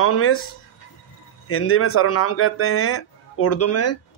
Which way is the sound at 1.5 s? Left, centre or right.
Left.